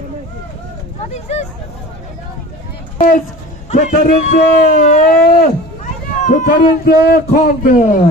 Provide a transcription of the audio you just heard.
Көтөрүлдү. Көтөрүлдү, калды.